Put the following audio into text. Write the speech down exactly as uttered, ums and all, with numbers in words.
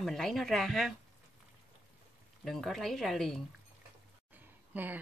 Mình lấy nó ra ha, đừng có lấy ra liền nè.